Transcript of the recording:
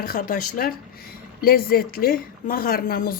Arkadaşlar, lezzetli makarnamız.